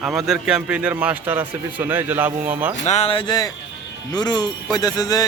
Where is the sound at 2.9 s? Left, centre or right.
Left.